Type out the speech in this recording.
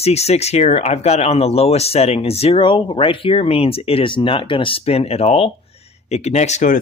C6 here, I've got it on the lowest setting. 0 right here means it is not going to spin at all. It could next go to